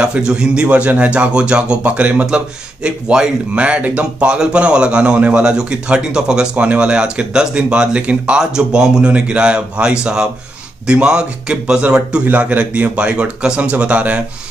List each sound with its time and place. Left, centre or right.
0.0 s a man's voice: centre